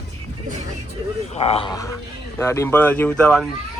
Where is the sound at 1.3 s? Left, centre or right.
Centre.